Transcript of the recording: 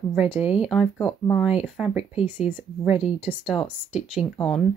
Ready. I've got my fabric pieces ready to start stitching on.